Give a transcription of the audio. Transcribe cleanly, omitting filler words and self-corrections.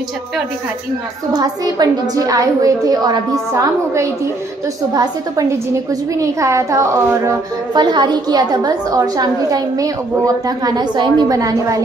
छत पे और दिखाती हूँ। सुबह से पंडित जी आए हुए थे और अभी शाम हो गई थी, तो सुबह से तो पंडित जी ने कुछ भी नहीं खाया था और फलहारी किया था बस। और शाम के टाइम में वो अपना खाना स्वयं ही बनाने वाले।